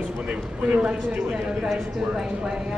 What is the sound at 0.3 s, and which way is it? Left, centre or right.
A woman's voice, right.